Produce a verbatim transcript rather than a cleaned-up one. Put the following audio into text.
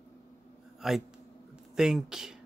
I think.